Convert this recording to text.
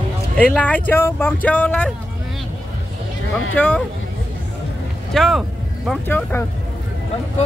អេឡាយចូលបងចូលហើយបងចូលចូលបងចូលទៅបងគ។